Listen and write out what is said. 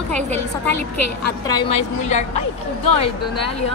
Dele, ele só tá ali porque atrai mais mulher. Ai, que doido, né? Ali.